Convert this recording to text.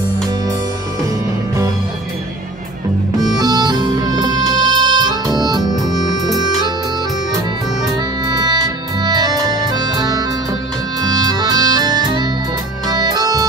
(no speech)